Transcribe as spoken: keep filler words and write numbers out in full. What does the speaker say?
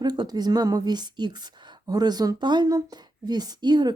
Наприклад, візьмемо вісь Х горизонтально, вісь Y.